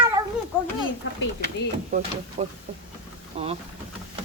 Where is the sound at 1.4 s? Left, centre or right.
Right.